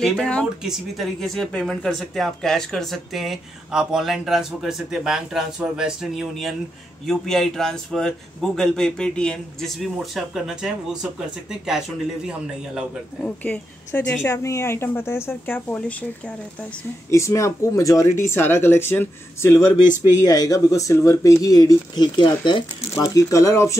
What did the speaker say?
Payment mode किसी भी तरीके से पेमेंट कर सकते हैं आप, कैश कर सकते हैं, आप ऑनलाइन ट्रांसफर कर सकते हैं, bank transfer, Western Union, UPI transfer, Google Pay, Paytm, जिस भी मोड से आप करना चाहें वो सब कर सकते हैं। Cash on delivery हम नहीं अलाउ करते हैं। ओके सर, जैसे आपने ये आइटम बताया सर, क्या पॉलिश शेड क्या रहता है इसमें? इसमें आपको मेजोरिटी सारा collection silver base पे ही आएगा, because silver पे ही एडी खिल के आता है। बाकी कलर ऑप्शन।